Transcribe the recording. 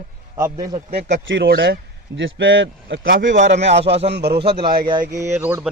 आप देख सकते हैं कच्ची रोड है जिसपे काफ़ी बार हमें आश्वासन भरोसा दिलाया गया है कि ये रोड।